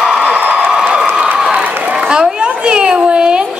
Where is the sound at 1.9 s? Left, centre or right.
Centre.